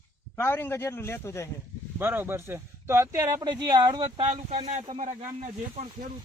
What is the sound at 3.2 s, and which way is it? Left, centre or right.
Speech, right.